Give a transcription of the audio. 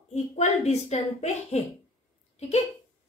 Equal distance पे है, ठीक है।